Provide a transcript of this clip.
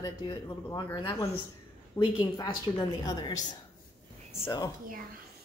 Let it do it a little bit longer, and that one's leaking faster than the others. So. Yeah.